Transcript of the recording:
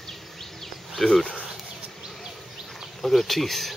Dude, look at the teeth.